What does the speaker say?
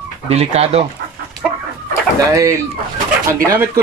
Delikado. Dahil ang ginamit ko